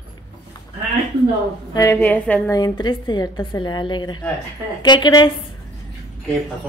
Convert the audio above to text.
Ay, no. Pero fíjese, anda bien triste y ahorita se le va a alegrar. ¿Qué crees? ¿Qué pasó?